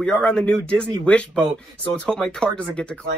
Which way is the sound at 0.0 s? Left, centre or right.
Centre.